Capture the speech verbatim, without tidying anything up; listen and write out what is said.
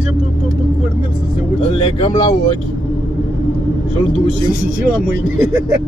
Pe, pe, pe Cornel să se urce. Îl legăm la ochi și îl ducem. Și, și la mâini.